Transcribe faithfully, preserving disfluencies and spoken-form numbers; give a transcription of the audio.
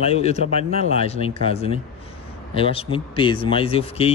Lá eu, eu trabalho na laje lá em casa, né? Aí eu acho muito peso, mas eu fiquei.